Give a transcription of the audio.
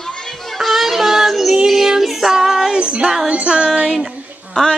I'm a medium-sized Valentine.